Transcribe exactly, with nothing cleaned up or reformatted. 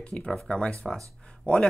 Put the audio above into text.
Aqui para ficar mais fácil. Olha.